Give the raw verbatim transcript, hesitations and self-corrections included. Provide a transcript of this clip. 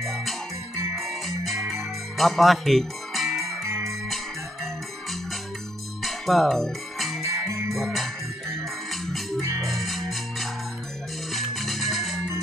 Papa Hit. Wow.